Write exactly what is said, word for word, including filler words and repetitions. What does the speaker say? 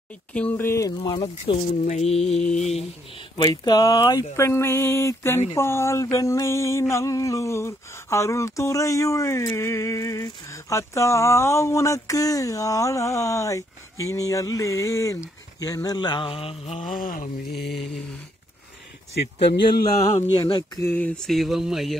வைக்கின்றேன் மனத்து உன்னை வைத்தாய் பெண்ணை தென்பால் வெண்ணை நல்லூர் அருள் துறையுள் அத்தா உனக்கு ஆளாய் இனி அல்லேன் எனலாமே. சித்தம் எல்லாம் எனக்கு சிவமயம்.